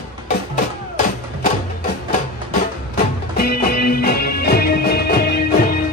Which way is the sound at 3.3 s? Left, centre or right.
Left.